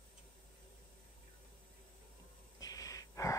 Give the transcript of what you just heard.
Alright.